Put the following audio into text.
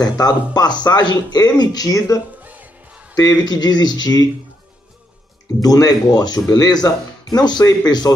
Acertado, passagem emitida, teve que desistir do negócio, beleza? Não sei, pessoal.